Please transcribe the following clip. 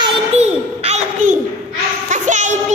ID, ID. Kasih ID.